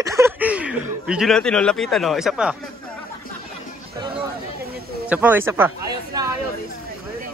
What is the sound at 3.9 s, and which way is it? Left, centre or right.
Chatter, centre.